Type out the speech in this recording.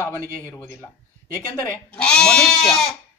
ಅವನಿಗೆ ಇರುವುದಿಲ್ಲ. ಏಕೆಂದರೆ ಮನುಷ್ಯ.